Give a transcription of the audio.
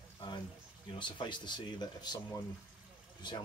And you know, suffice to say that if someone who's